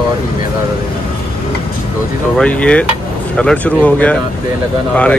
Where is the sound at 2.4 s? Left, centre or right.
Centre.